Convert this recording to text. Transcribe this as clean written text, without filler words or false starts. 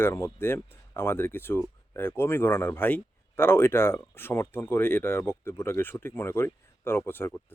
মধ্যে আমাদের কিছু কওমি ঘরানার ভাই, তারাও এটা সমর্থন করে, এটা বক্তব্যটাকে সঠিক মনে করে তারাও প্রচার করতেছে।